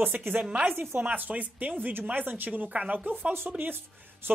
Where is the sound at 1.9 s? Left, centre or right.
Right.